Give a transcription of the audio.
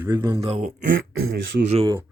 Wyglądało i służyło.